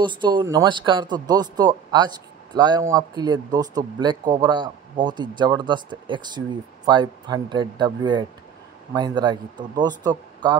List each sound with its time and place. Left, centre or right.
0.0 s speech: centre